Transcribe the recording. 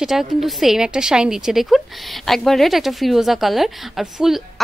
সেটা কিন্তু সেম একটা শাইন দিচ্ছে। দেখুন, একবার রেড, একটা ফিরোজা কালার, আর ফুল।